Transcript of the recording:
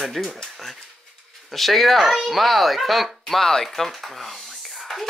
I do it. Now shake it out. Molly, come. Molly, come. Oh my God.